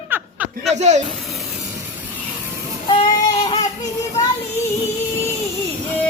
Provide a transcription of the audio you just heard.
ঠিক আছে। Happy Diwali.